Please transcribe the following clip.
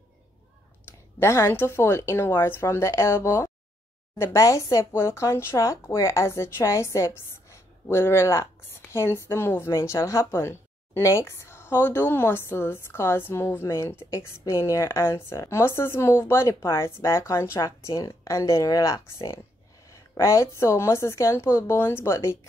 The hand to fold inwards from the elbow. The bicep will contract, whereas the triceps will relax. Hence, the movement shall happen. Next, how do muscles cause movement? Explain your answer. Muscles move body parts by contracting and then relaxing. Right? So muscles can pull bones, but they